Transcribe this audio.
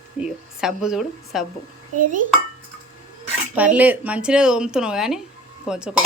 ఇగో సబ్బు చూడు, సబ్బు. ఏది? పర్లేదు, మంచిగా తోముతున్నావు కానీ కొంచెం.